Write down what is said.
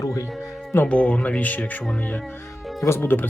другий, ну або новіші, якщо вони є. І у вас буде.